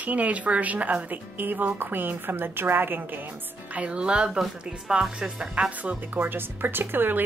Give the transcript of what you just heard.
Teenage version of the Evil Queen from the Dragon Games. I love both of these boxes. They're absolutely gorgeous, particularly